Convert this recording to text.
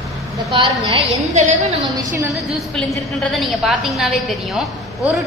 இதை பாருங்க, எந்த அளவு நம்ம மிஷின் வந்து ஜூஸ் பிழிஞ்சிருக்குன்றதை நீங்க பாத்தீங்கன்னாவே தெரியும். ஒரு